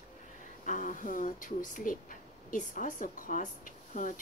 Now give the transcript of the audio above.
her to slip. It also caused her.